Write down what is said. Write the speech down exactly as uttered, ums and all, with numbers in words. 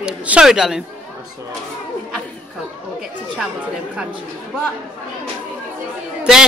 Sorry, darling. In Africa, or get to travel to them countries, but They're